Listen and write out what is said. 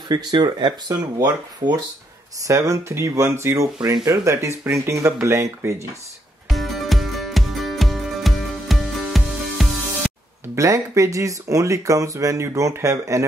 Fix your Epson Workforce 7310 printer that is printing the blank pages. The blank pages only comes when you don't have enough